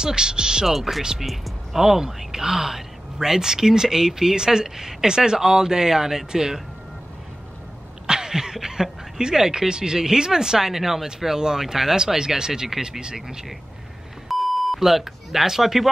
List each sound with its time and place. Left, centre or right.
0.0 s speech: centre
0.7 s speech: centre
8.1 s speech: centre
14.3 s beep: centre
14.8 s speech: centre